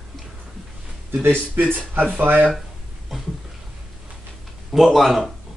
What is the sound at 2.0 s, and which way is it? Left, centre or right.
Speech, right.